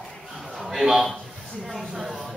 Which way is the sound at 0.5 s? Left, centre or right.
Centre.